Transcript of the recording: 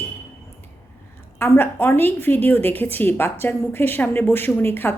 আমরা অনেক ভিডিও দেখেছি বাচ্চার মুখের সামনে বসে উনি খাচ্ছেন।